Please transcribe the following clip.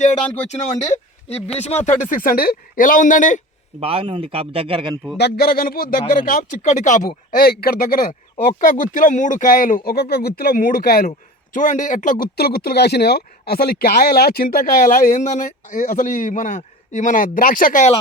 చేయడానికి వచ్చినామండి. ఈ భీష్మ 36 అండి. ఎలా ఉందండి? బాగానే ఉంది కాపు, దగ్గర కనుపు. దగ్గర కనుపు, దగ్గర కాపు, చిక్కటి కాపు. ఇక్కడ దగ్గర ఒక్క గుత్తిలో 3 కాయలు, ఒక్కొక్క గుత్తిలో 3 కాయలు. చూడండి ఎట్లా గుత్తులు గుత్తులు కాసినాయో. అసలు ఈ కాయల చింతకాయల ఏందని, అసలు ఈ మన ద్రాక్ష కాయల.